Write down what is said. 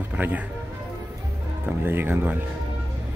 Para allá. Estamos ya llegando al